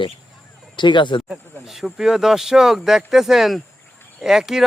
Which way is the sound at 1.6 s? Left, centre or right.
Centre.